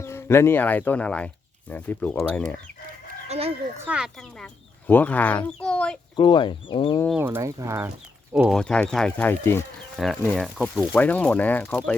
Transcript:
และนี่อะไรต้นอะไรเนี่ยที่ปลูกเอาไว้เนี่ย อันนั้นหูขาดทางหลัง หัวคา อันนั้นโกย กล้วย โอ้ไหนคา โอ้ใช่ใช่ใช่จริงนะเนี่ยเขาปลูกไว้ทั้งหมดนะฮะเขาไป